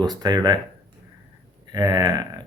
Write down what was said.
ഗുസ്തയുടെ.